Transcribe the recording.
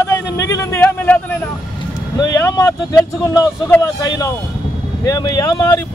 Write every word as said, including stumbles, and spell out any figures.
ఇది మిగిలింది ఏమీ లేదు. నైనా నువ్వు ఏమార్చు తెలుసుకున్నావు, సుఖవాసి అయినావు. మేము ఏమారి.